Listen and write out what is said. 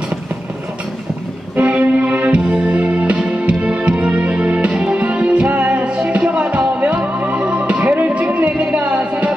자, 쉼표가 나오면 배를 쭉 내민다.